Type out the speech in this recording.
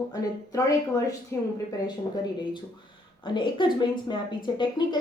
અને 3એક વર્ષથી હું પ્રિપેરેશન કરી રહી છું અને એક જ મેઇન્સ મેં આપી છે ટેકનિકલ.